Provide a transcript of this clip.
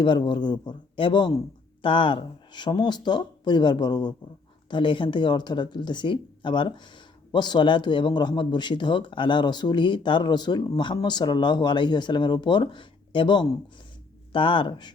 পরিবারবর্গের উপর এবং তার সমস্ত পরিবারবর্গের উপর। তাহলে এখান থেকে অর্থটা তুলতেছি আবার। ওয়াসসালাতু এবং রহমত বর্ষিত হোক, আলা রসুলহি তার রসুল মুহাম্মদ সাল্লাল্লাহু আলাইহি ওয়াসাল্লামের উপর এবং তার